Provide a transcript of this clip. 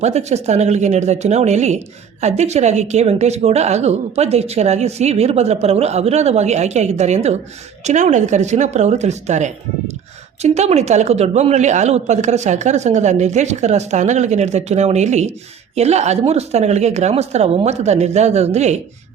ಉಪಾಧ್ಯಕ್ಷ ಸ್ಥಾನಗಳಿಗೆ ನಡೆದ ಚುನಾವಣೆಯಲ್ಲಿ ಅಧ್ಯಕ್ಷರಾಗಿ ಕೆ ವೆಂಕಟೇಶಗೌಡ ಹಾಗೂ ಉಪಾಧ್ಯಕ್ಷರಾಗಿ ಸಿ ವೀರಭದ್ರಪ್ಪರವರು ಅವಿರೋಧವಾಗಿ ಆಯ್ಕೆಯಾಗಿದ್ದಾರೆ ಎಂದು ಚುನಾವಣಾಧಿಕಾರಿ ಸೀನಪ್ಪರವರು ತಿಳಿಸಿದ್ದಾರೆ. ಚಿಂತಾಮಣಿ ತಾಲೂಕು ದೊಡ್ಡಬೊಮ್ಮನಹಳ್ಳಿ ಹಾಲು ಉತ್ಪಾದಕರ ಸಹಕಾರ ಸಂಘದ ನಿರ್ದೇಶಕರ ಸ್ಥಾನಗಳಿಗೆ ನಡೆದ ಚುನಾವಣೆಯಲ್ಲಿ ಎಲ್ಲ 13 ಸ್ಥಾನಗಳಿಗೆ ಗ್ರಾಮಸ್ಥರ ಒಮ್ಮತದ ನಿರ್ಧಾರದೊಂದಿಗೆ.